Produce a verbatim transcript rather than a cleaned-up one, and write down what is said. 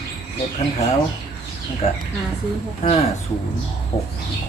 รถคันขาวมันก็ ห้าศูนย์หก ห้าศูนย์หก